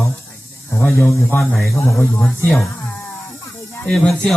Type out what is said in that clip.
บอกว่าโยมอยู่บ้านไหนเขาบอกว่าอยู่บ้านเซี่ยว เอ๊ะบ้านเซี่ยว